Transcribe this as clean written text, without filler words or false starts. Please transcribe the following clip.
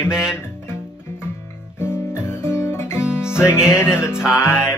Singing in the time.